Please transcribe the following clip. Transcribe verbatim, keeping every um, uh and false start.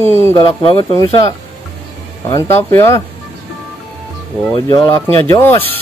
Galak banget pemirsa. Mantap ya. Gojolaknya jos.